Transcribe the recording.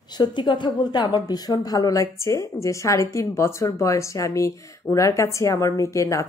সত্যি কথা বলতে আমার ভীষণ ভালো লাগছে যে 3.5 বছর বয়সে আমি ওনার কাছে আমার মেয়েকে নাচ।